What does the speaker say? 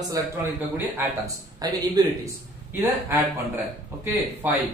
Electron இருக்கக்கூடிய atoms, ஐ மீன் impurities, இத add பண்றேன். ஓகே, 5.